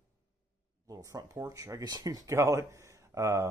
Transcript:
little front porch, I guess you could call it.